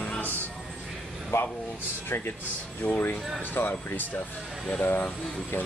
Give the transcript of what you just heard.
Baubles, trinkets, jewelry, just a lot of pretty stuff that we can.